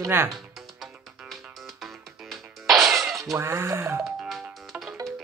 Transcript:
Tiếp nào. Wow.